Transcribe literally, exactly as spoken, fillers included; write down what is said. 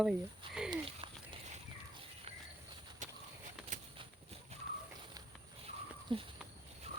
വയ്യ.